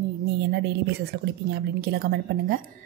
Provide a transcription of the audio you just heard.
நீங்கள் என்ன டெய்லி பேசிஸில் குடிப்பீங்க அப்படின்னு கீழே கமெண்ட் பண்ணுங்கள்.